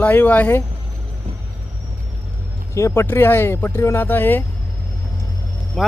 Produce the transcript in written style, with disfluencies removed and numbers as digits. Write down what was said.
Live आहे. हे पटरी आहे, पटरीवर आता हे.